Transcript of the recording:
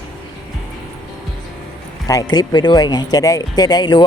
ถ่ายคลิปไปด้วยไง จะได้รู้